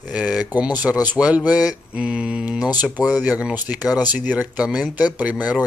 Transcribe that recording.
¿Cómo se resuelve? No se puede diagnosticar así directamente. Primero